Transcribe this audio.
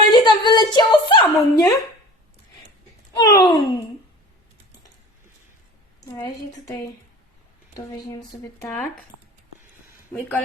Normalnie tam wyleciało samo, nie? O! Na razie tutaj to weźmiemy sobie tak. Mój kolega.